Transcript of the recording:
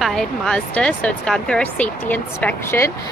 Mazda, so it's gone through our safety inspection.